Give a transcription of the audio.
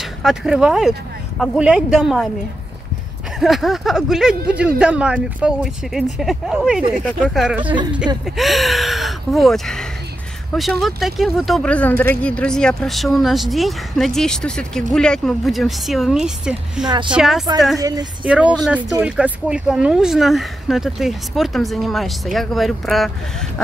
Открывают, а гулять домами. Гулять будем домами по очереди. Ой, ты какой хорошенький. Вот. В общем, вот таким вот образом, дорогие друзья, прошел наш день. Надеюсь, что все-таки гулять мы будем все вместе. Наша, часто и ровно столько, сколько нужно. Но это ты спортом занимаешься. Я говорю про